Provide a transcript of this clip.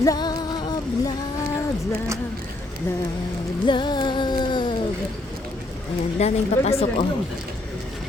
Love, love, love, love, love. Ayan, daming papasok, oh.